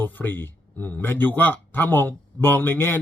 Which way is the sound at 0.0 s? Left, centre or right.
Left.